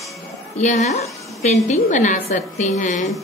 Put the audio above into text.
यह पेंटिंग बना सकते हैं।